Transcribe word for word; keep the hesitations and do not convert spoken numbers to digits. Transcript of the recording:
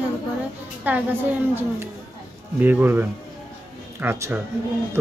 Help করে তার কাছে আমি জীবন দেব। বিয়ে করবেন? আচ্ছা। তো।